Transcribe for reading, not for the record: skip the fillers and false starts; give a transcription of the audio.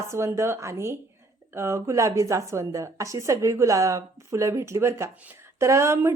जास्वंद आणि गुलाबी जास्वंद अशी सगळी फुलं भेटली बरं का. तर.